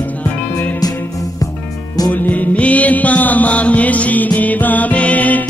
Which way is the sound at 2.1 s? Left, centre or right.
Centre.